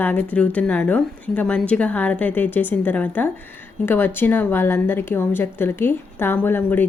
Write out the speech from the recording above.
లాగా తిరుగుతున్నాడు. ఇంకా మంచిగా హారతి అయితే ఇచ్చేసిన తర్వాత ఇంకా వచ్చిన వాళ్ళందరికీ ఓంశక్తులకి తాంబూలం కూడా.